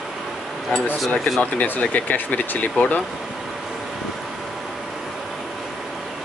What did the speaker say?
And this is like a North Indian, so like a Kashmiri chili powder.